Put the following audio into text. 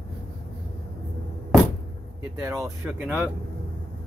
Get that all shooken up.